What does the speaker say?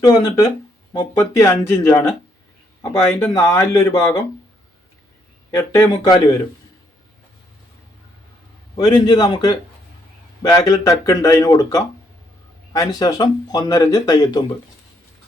വന്നിട്ട് 35 ഇഞ്ചാണ്. അപ്പോൾ അതിന്റെ നാലിലൊരു ഭാഗം 8.75 വരും. 1 ഇഞ്ച് നമുക്ക് ബാക്കിൽ ടക്ക് ഉണ്ട്, അതിന് കൊടുക്കാം. അതിന് ശേഷം 1.5 ഇഞ്ച് തയ്യത്തുമ്പ്.